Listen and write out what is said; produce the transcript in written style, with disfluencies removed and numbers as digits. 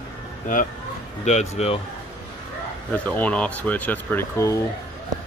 Yep, Dudsville. There's the on-off switch. That's pretty cool.